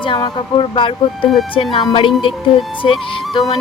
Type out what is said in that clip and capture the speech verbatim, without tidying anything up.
জামা কাপড় বার করতে হচ্ছে, নাম্বারিং দেখতে হচ্ছে, তো মানে।